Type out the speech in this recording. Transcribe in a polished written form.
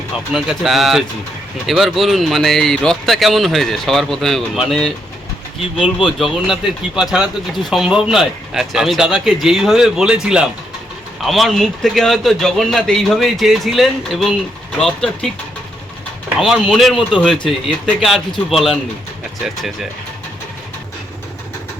আপনার কাছে পৌঁছেছি। এবার বলুন, মানে এই রথটা কেমন হয়েছে সবার প্রথমে বলুন। মানে কি বলবো, জগন্নাথের কৃপা ছাড়া তো কিছু সম্ভব নয়। আমি দাদাকে যেইভাবে বলেছিলাম, আমার মুখ থেকে হয়তো জগন্নাথ এইভাবেই চেয়েছিলেন এবং রথটা ঠিক আমার মনের মতো হয়েছে, এর থেকে আর কিছু বলার নেই। আচ্ছা আচ্ছা আচ্ছা।